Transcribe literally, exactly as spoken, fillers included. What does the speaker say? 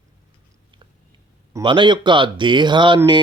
మన యొక్క దేహాన్ని.